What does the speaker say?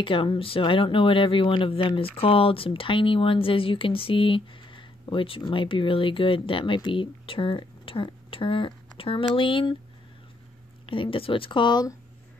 Them, so I don't know what every one of them is called. Some tiny ones, as you can see, which might be really good. That might be tourmaline. I think that's what it's called.